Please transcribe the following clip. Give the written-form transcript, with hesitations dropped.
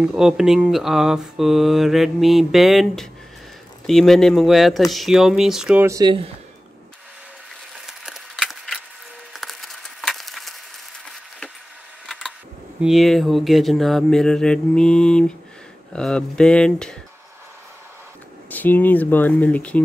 Opening of Redmi band. तो ये मैंने मंगवाया था Xiaomi store से। ये हो गया जनाब मेरा Redmi band. चीनी ज़बान में लिखी।